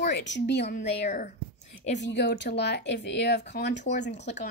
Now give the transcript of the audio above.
It should be on there. If you go to if you have contours and click on.